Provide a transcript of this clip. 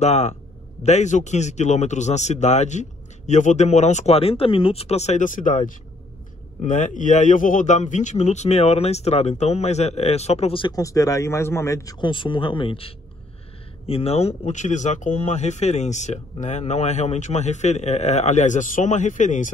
Rodar 10 ou 15 quilômetros na cidade e eu vou demorar uns 40 minutos para sair da cidade, né? E aí eu vou rodar 20 minutos, meia hora na estrada. Então, mas é só para você considerar aí mais uma média de consumo realmente. E não utilizar como uma referência, né? Não é realmente uma referência, aliás, é só uma referência.